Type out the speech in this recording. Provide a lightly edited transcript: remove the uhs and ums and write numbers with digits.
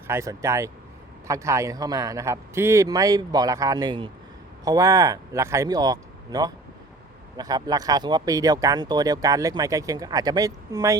ใครสนใจ ทักทายกันเข้ามานะครับ ที่ไม่บอกราคาหนึ่งเพราะว่าราคายังไม่ออกเนาะ นะครับ ราคาสมมติว่าปีเดียวกันตัวเดียวกันเลขไมล์ใกล้เคียงก็อาจจะไม่